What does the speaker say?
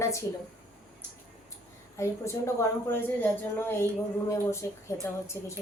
ছিল। আজ প্রচণ্ড গরম পড়েছে, যার জন্য এই রুমে বসে খেতে হচ্ছে কিছু।